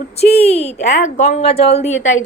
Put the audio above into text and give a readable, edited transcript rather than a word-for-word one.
ছিট এক গঙ্গা জল দিয়ে তাই।